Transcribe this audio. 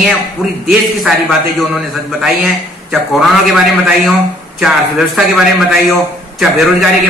है, पूरी देश की सारी बातें जो उन्होंने सच बताई हैं, चाहे कोरोना के बारे में बताई हो, चाहे अर्थव्यवस्था के बारे में बताई हो, चाहे बेरोजगारी के।